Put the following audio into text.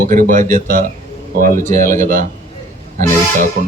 ఒకరి బాధ్యత వాళ్ళు చేయాలి కదా అనేది కాకుండా.